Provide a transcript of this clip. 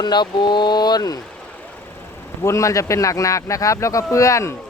เอาบุญ บุญมันจะเป็นหนักๆนะครับ แล้วก็เปื้อน